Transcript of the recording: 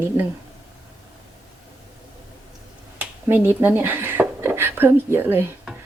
นิดนึง ไม่นิดนะเนี่ย เพิ่มอีกเยอะเลย